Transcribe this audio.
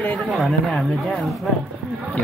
ल्याइदिनु भनेर हामीले त्यहाँ उसमा।